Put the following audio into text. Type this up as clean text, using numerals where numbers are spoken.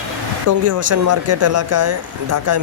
Tongi Hossain market এলাকায় ঢাকায়।